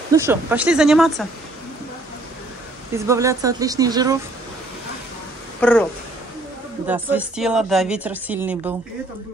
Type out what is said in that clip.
Ну что, пошли заниматься? Избавляться от лишних жиров? Проб. Да, свистело, да, ветер сильный был.